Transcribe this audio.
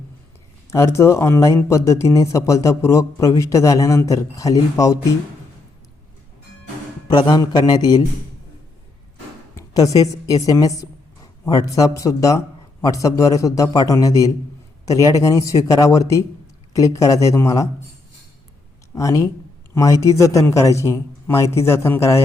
अर्ज ऑनलाईन पद्धतीने सफलतापूर्वक प्रविष्ट झाल्यानंतर खालील पावती प्रदान करण्यात येईल. तसेच SMS व्हॉट्सअपद्वारे सुद्धा पाठवण्यात येईल. तर या ठिकाणी स्वीकारावरती क्लिक करायचं आहे तुम्हाला आणि माहिती जतन करायची. माहिती जतन करा.